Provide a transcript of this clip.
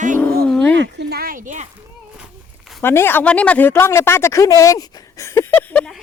ขึ้นได้เนี่ย วันนี้เอาวันนี้มาถือกล้องเลยป้าจะขึ้นเอง